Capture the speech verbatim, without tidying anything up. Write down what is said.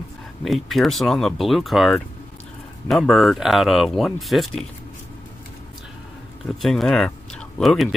Nate Pearson on the blue card. Numbered out of one fifty. Good thing there. Logan